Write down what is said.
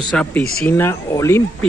Esa piscina olímpica.